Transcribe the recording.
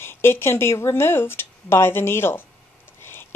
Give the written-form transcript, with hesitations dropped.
It can be removed by the needle.